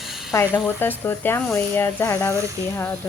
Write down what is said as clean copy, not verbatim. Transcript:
फायदा होत असतो. त्यामुळे या झाडावरती हा.